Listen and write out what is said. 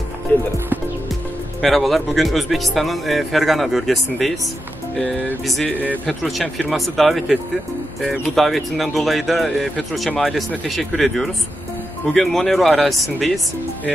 Keldilar. Merhabalar, bugün Özbekistan'ın Fergana bölgesindeyiz. Bizi Petrochem firması davet etti. Bu davetinden dolayı da Petrochem ailesine teşekkür ediyoruz. Bugün Monero arazisindeyiz.